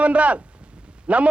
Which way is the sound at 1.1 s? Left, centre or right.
Right.